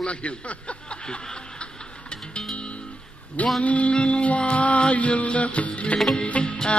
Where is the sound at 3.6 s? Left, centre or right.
Left.